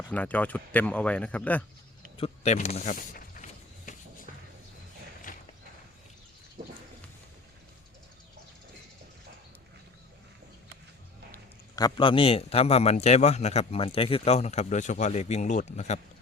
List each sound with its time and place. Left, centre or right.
0.1 s speech: centre
2.1 s a sound: left
5.3 s horse: left
11.8 s a man's voice: left